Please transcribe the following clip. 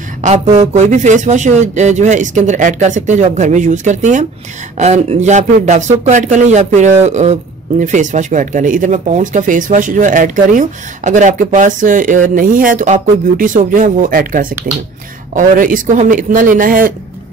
आप कोई भी फेस वॉश जो है इसके अंदर ऐड कर सकते हैं जो आप घर में यूज़ करती हैं, या फिर डव सोप को ऐड कर लें या फिर फेस वॉश को ऐड कर लें। इधर मैं पॉन्ड्स का फेस वॉश जो है ऐड कर रही हूँ। अगर आपके पास नहीं है तो आप कोई ब्यूटी सोप जो है वो ऐड कर सकते हैं। और इसको हमने इतना लेना है।